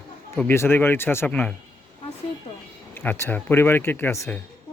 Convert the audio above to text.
তো বিয়ে শাদী করার ইচ্ছা আছে আপনার? আছে তো। আচ্ছা, পরিবারে কে কে আছে?